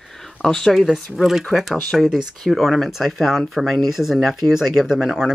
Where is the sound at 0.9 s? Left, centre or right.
Centre.